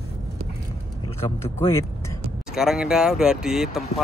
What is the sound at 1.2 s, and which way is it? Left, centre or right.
Speech, centre.